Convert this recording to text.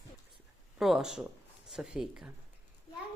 Прошу, Софійка. Як